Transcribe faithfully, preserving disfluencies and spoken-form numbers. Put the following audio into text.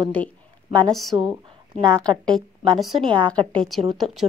ఉంది. మనస్సు నా కట్టే మనస్సుని ఆకట్టే చిరుత.